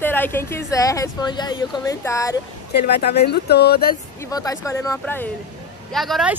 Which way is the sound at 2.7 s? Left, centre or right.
Left.